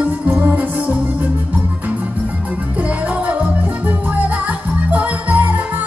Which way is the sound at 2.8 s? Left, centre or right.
Centre.